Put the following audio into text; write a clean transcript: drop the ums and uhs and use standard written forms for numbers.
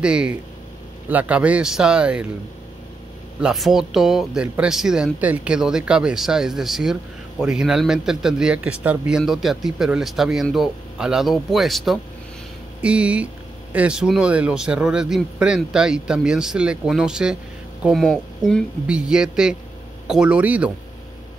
De la cabeza, la foto del presidente, él quedó de cabeza, es decir, originalmente él tendría que estar viéndote a ti, pero él está viendo al lado opuesto, y es uno de los errores de imprenta y también se le conoce como un billete colorido.